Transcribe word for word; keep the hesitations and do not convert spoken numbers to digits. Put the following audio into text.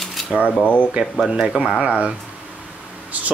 Rồi bộ kẹp bình này có mã là số.